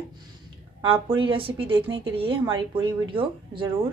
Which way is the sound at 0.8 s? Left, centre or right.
Right.